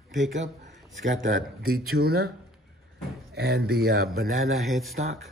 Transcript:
Pickup. It's got the detuner and the banana headstock.